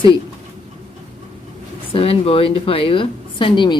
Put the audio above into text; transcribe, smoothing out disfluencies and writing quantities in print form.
C 7.5 centimetre.